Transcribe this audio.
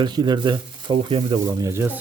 Belki ileride tavuk yemi de bulamayacağız.